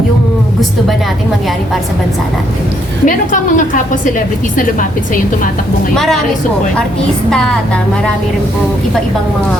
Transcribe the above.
Yung gusto ba natin mangyari para sa bansa natin. Meron kang mga kapwa celebrities na lumapit sa iyo tumatakbo ngayon para Marami po, i-support? Artista, at marami rin po iba-ibang mga